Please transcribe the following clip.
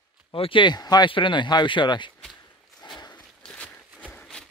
Ok, hai spre noi, hai ușor așa.